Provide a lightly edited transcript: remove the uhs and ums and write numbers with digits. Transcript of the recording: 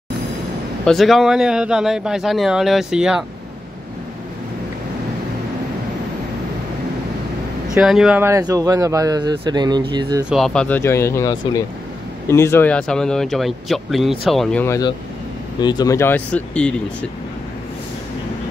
我是刚刚列车长的103年6月11号。现在9晚8点15分，8 4 4007 4发车9元信号树林，引力收压3分钟901测网全快车，你准备交会4104。